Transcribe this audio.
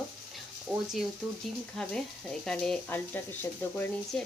ও যেহেতু ডিম খাবে, এখানে আলুটাকে সেদ্ধ করে নিয়েছি।